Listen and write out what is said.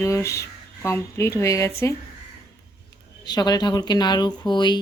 Complete হয়ে গেছে। সকালে ঠাকুরকে নাড়ু, খই।